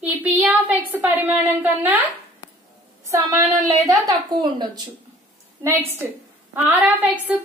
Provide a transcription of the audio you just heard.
ఈ P of X పరిమాణం కన్నా సమానం లేదా తక్కువ ఉండొచ్చు. Next are of X.